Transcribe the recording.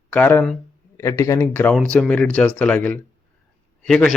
कारण या ठिकाणी ग्राउंडचं मेरिट जास्त लागेल. हे कशा?